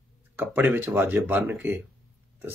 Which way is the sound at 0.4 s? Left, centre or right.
Right.